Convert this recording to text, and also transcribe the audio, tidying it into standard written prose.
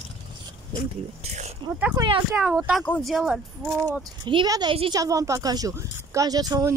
Всем привет. Вот такой океан, вот так он делает. Вот. Ребята, я сейчас вам покажу. Кажется, он.